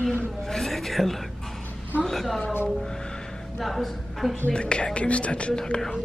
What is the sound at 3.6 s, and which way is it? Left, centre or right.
Speech, centre.